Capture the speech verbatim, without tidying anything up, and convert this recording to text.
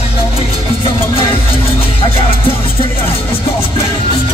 On me, 'cause I'm a man. I got a tongue straight up, it's called Spanish.